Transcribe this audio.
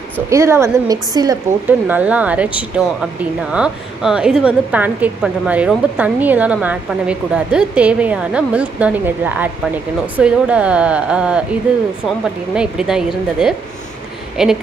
So இதெல்லாம் வந்து மிக்சியில் போட்டு நல்லா அரைச்சிட்டோம் அப்படின்னா இது வந்து பேன் கேக் பண்ணுற மாதிரி ரொம்ப தண்ணியெல்லாம் நம்ம ஆட் பண்ணவே கூடாது. தேவையான மில்க் தான் நீங்கள் இதில் ஆட் பண்ணிக்கணும். ஸோ இதோட இது ஃபார்ம் பார்த்திங்கன்னா இப்படி தான் இருந்தது. எனக்கு.